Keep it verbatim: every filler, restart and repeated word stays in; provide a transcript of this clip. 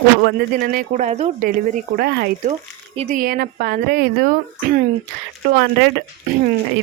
ಒಂದೇ ದಿನವೇ ಕೂಡ ಅದು ಡೆಲಿವರಿ ಕೂಡ ಆಯಿತು. ಇದು ಏನಪ್ಪ ಅಂದರೆ ಇದು ಟೂ ಹಂಡ್ರೆಡ್.